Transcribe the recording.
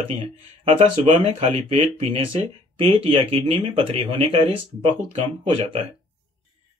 हैं। अतः सुबह में खाली पेट पीने से पेट या किडनी में पथरी होने का रिस्क बहुत कम हो जाता है।